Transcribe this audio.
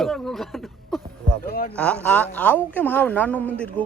વાહ ભાઈ. આવું કેમ હાવ નાનું મંદિર?